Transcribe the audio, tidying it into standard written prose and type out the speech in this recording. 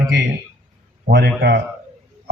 వారి యొక్క.